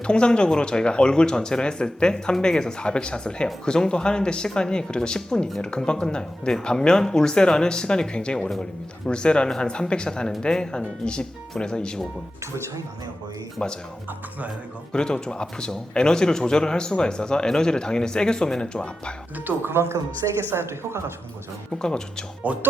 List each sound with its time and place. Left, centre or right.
0.0 s speech: left
13.6 s speech: left
14.1 s speech: right
14.9 s speech: left
19.5 s speech: right
21.8 s speech: left
22.5 s speech: right